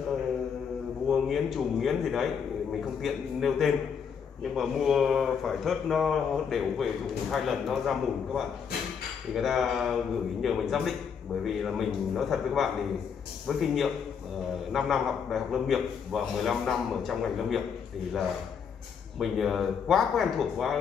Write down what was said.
Vua nghiến, trùm nghiến gì đấy, mình không tiện nêu tên, nhưng mà mua phải thớt nó đều về dùng hai lần nó ra mùn các bạn, thì người ta gửi nhờ mình giám định. Bởi vì là mình nói thật với các bạn thì với kinh nghiệm 5 năm học đại học lâm nghiệp và 15 năm ở trong ngành lâm nghiệp thì là mình quá quen thuộc với.